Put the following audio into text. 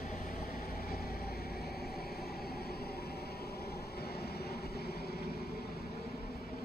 (no speech)